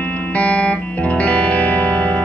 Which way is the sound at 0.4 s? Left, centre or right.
Left.